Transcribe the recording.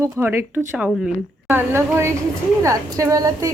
ঘরে একটু চাউমিন। রান্নাঘরে এসেছি রাত্রেবেলাতে।